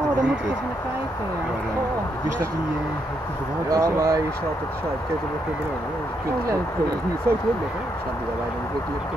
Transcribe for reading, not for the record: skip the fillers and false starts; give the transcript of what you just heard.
Oh, daar moet ik even naar kijken, ja. Maar ik wist dat hij goed bewaard was. Ja, maar hij staat op de site. Ik heb het ook kunnen. Oh, leuk. Een goede foto ook nog, hè? Ik snap niet dat wij dan niet.